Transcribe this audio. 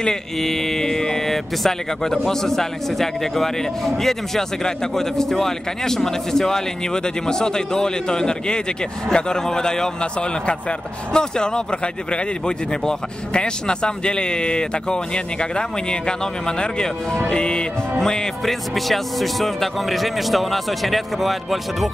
И писали какой-то пост в социальных сетях, где говорили: едем сейчас играть такой-то фестиваль. Конечно, мы на фестивале не выдадим и сотой доли той энергетики, которую мы выдаем на сольных концертах, но все равно приходить будет неплохо. Конечно, на самом деле такого нет никогда, мы не экономим энергию, и мы, в принципе, сейчас существуем в таком режиме, что у нас очень редко бывает больше двух.